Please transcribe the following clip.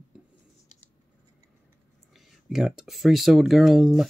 We got Free Sword Girl.